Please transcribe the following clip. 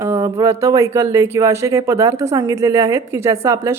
व्रतवैकल्ये किंवा असे काही पदार्थ सांगितलेले आहेत की ज्याचा आपल्या.